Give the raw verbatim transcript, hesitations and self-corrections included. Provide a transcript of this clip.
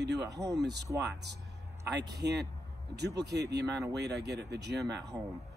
Do at home is squats. I can't duplicate the amount of weight I get at the gym at home.